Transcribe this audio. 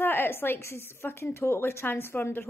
It's like she's fucking totally transformed her